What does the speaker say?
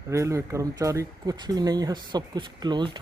Railway कर्मचारी कुछ भी नहीं है, सब कुछ क्लोज्ड।